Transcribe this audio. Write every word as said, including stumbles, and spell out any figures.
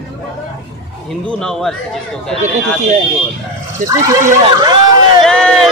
हिंदू नववर्ष जिसको कहते हैं, कितनी खुशी है? शुरू होता है। कितनी खुशी है?